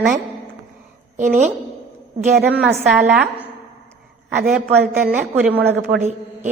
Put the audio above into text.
ഇനി ഗരം മസാല, അതേപോലെ തന്നെ കുരുമുളക് പൊടി.